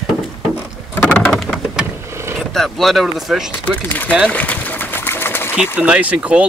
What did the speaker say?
Get that blood out of the fish as quick as you can. Keep them nice and cold.